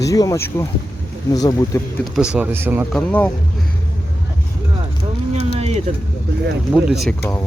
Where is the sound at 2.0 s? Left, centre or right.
Centre.